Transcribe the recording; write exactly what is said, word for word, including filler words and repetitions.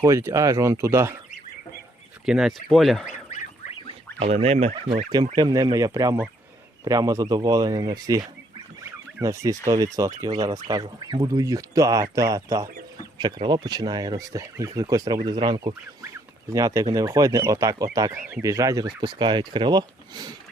Ходять аж вон туди, в кінець поля. Але ними, ну, ким ким ними я прямо, прямо задоволений на всі, на всі сто відсотків. Зараз кажу, буду їх та, та, та. Вже крило починає рости. Їх якось треба буде зранку зняти, як вони виходять, отак, отак біжать, розпускають крило.